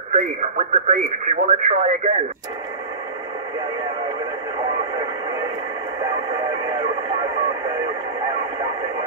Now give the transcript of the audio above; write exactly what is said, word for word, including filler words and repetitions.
Beep, with the beep. Do you want to try again? Yeah, yeah, no, this is one six three, Delta Romeo five four two, M.